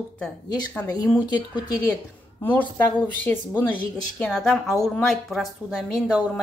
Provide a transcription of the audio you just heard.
Ешқандай иммунитет көтереді. Морс та қылып ішесіз. Бұны ішкен адам ауырмайды, простудамен де ауырмайды.